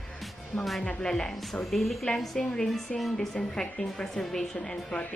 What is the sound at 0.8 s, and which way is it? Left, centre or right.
A woman's voice, left.